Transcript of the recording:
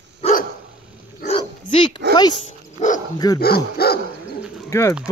Zeke, place. Good boy. Good boy.